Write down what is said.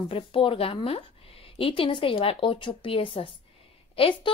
Compré por gama y tienes que llevar 8 piezas. Esto.